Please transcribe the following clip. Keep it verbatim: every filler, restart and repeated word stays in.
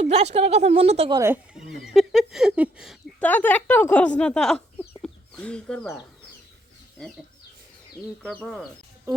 Brush করার কথা মনে তো করে, তা তো একটাও করস না তাও। ই করবা, ই করবো।